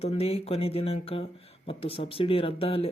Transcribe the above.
ಕೊನೆ ದಿನಾಂಕ ಮತ್ತು ಸಬ್ಸಿಡಿ.